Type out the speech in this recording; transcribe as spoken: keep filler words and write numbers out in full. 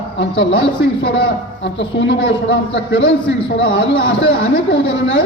आमचा लाल सिंग सोडा, आमचा सोनूभाऊ सोडा, आमचा करण सिंग सोडा, अजून असे अनेक उदाहरण आहेत.